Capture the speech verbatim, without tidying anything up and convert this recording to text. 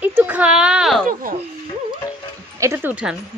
একটু খাও, এটা তো উঠান।